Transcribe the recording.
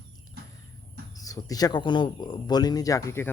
So Tisha কখনো বলেনি যে আখিকে।